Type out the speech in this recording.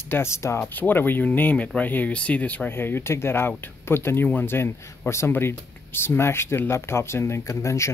Desktops, whatever you name it right here. You see this right here. You take that out, put the new ones in, or somebody smashed their laptops in the convention.